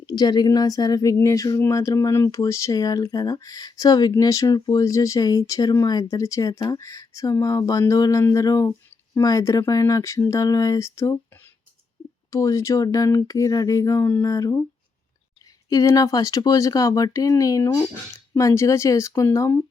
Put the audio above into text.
జరిగినా సరే విఘ్నేశ్వరుడికి మాత్రం మనం పూజ చేయాలి కదా. సో విఘ్నేశ్వరుడు పూజ చేయించారు మా ఇద్దరి చేత. సో మా బంధువులందరూ మా ఇద్దరి పైన అక్షింతలు వేస్తూ పూజ చూడడానికి రెడీగా ఉన్నారు. ఇది నా ఫస్ట్ పూజ కాబట్టి నేను మంచిగా చేసుకుందాం.